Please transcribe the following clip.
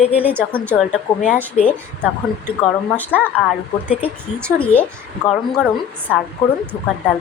গেলে যখন জলটা কমে আসবে তখন একটু গরম মশলা আর উপর থেকে ঘি ছড়িয়ে গরম গরম সার্ভ করুন ধোকার ডাল।